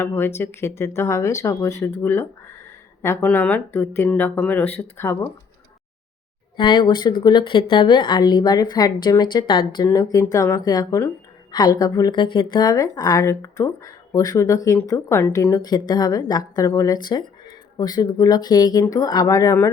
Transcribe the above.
হয়েছে, খেতে তো হবে সব ওষুধগুলো। এখন আমার 2-3 রকমের ওষুধ খাবো, তাই ওষুধগুলো খেতে হবে। আর লিভারে ফ্যাট জমেছে, তার জন্য কিন্তু আমাকে এখন হালকা ফুলকা খেতে হবে, আর একটু ওষুধও কিন্তু কন্টিনিউ খেতে হবে, ডাক্তার বলেছে। ওষুধগুলো খেয়ে কিন্তু আবার আমার।